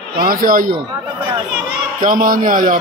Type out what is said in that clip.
कहाँ से आई हो? क्या मांगे आज आप?